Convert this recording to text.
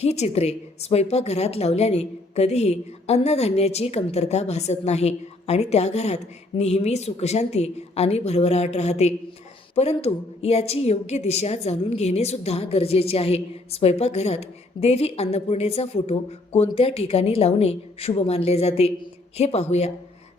ही चित्रे स्वयंपाकघरात लावल्याने कधीही अन्नधान्याची कमतरता भासत नाही आणि त्या घरात नेहमी सुखशांती आणि भरभराट राहते. परंतु याची योग्य दिशा जाणून घेणे सुद्धा गरजेचे आहे. स्वयंपाकघरात देवी अन्नपूर्णेचा फोटो कोणत्या ठिकाणी लावणे शुभ मानले जाते हे पाहूया.